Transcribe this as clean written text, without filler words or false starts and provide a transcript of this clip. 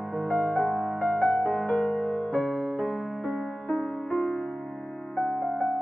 (no speech)